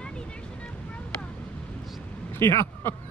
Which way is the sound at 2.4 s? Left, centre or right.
Left.